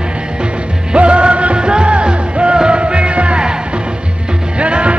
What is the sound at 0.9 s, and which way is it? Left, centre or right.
Music, right.